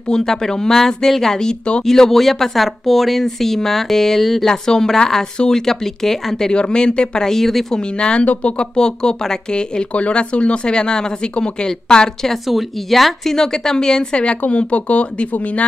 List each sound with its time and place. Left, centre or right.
0.1 s speech: centre
1.9 s speech: centre
4.5 s speech: centre
7.7 s speech: left
8.7 s speech: centre
9.9 s speech: left
12.4 s speech: centre; by 15.6 s left